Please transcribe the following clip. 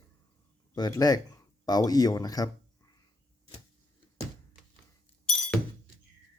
เปิดแรกเป๋าเอี่ยวนะครับ